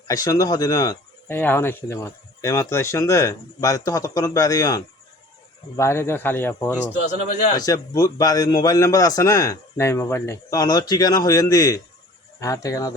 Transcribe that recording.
আইস্যন দে হদিনত? এই এহন আইস্যি দে মাত্র। এই মাত্র আইস্যন দে? বাড়িত্তু হতক্ষণত বাইর অইয়ন? বাইরে তো খালিয়া পরু। আচ্ছা, বাড়ির মোবাইল নাম্বার আছে না? নাই, মোবাইল নাই। তো অনর ঠিকানা হইয়েন দি? হ্যাঁ, ঠিকানা।